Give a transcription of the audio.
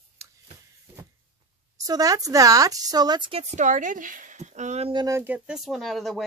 So that's that. So let's get started. I'm going to get this one out of the way.